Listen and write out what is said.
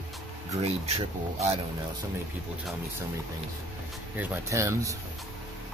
Grade triple. I don't know. So many people tell me so many things. Here's my Thames.